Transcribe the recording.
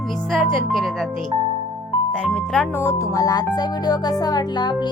विसर्जन केले जाते. तर मित्रांनो, तुम्हाला आजचा व्हिडिओ कसा वाटला? प्लीज.